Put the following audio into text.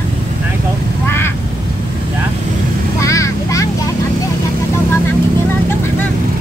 Ai cô? Quà. Dạ. Quà đi bán về cầm cho tô cơm ăn nhiêu đó chóng mặt á.